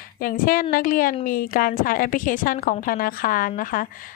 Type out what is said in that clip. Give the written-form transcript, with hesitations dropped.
อย่างเช่นนักเรียนมีการใช้แอปพลิเคชันของธนาคารนะคะ